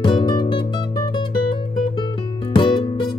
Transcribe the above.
(no speech)